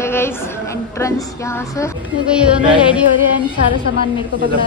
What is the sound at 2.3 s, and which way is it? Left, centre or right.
Speech, centre.